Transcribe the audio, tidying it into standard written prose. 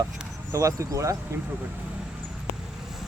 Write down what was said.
तो वास्तु थोड़ा इम्प्रूव।